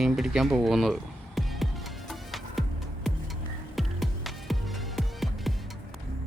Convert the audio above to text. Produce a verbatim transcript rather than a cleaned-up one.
മീൻ പിടിക്കാൻ പോകുന്നത്.